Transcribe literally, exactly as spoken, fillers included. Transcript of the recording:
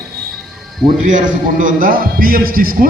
ஒன்றிய அரசு கொண்டு வந்தா பிஎம்ஸ்ரீ ஸ்கூல்.